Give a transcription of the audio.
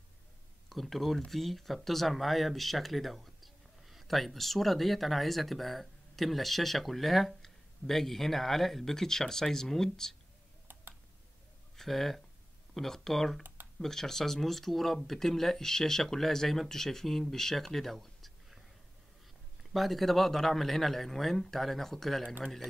Control V، فبتظهر معايا بالشكل دوت. طيب الصورة ديت أنا عايزها تبقى تملى الشاشة كلها، باجي هنا على ال picture size mode ونختار picture size mode، صورة بتملى الشاشة كلها زي ما أنتم شايفين بالشكل دوت. بعد كده بقدر اعمل هنا العنوان. تعالى ناخد كده العنوان القديم.